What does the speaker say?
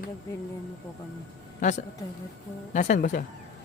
Nagbigyan mo po kami. Patawad po. Nasaan ba siya?